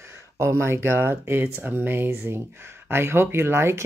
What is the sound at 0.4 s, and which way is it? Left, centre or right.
Speech, right.